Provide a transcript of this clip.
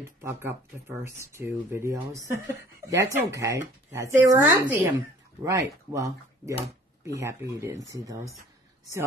Fuck up the first two videos. That's okay. They were empty. Right. Well, yeah. Be happy you didn't see those. So.